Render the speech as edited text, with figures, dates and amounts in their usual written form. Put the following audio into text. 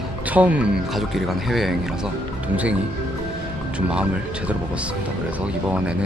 처음 가족끼리 간 해외여행이라서 동생이 좀 마음을 제대로 먹었습니다. 그래서 이번에는.